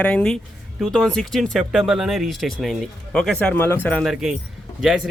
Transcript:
అయింది. 2016 సెప్టెంబర్లోనే రిజిస్ట్రేషన్ అయింది. Okay sir, మళ్ళొకసారి అందరికీ జై శ్రీ.